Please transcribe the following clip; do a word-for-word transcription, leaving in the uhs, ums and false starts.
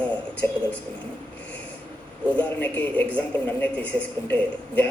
చెప్పదలుచుకున్నాను. ఉదాహరణకి ఎగ్జాంపుల్ నన్నే తీసేసుకుంటే ధ్యానం.